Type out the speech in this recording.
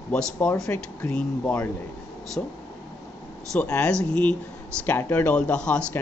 was perfect green barley. So as he scattered all the husk.